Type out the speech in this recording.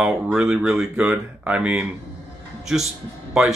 Out really, really good. I mean, just by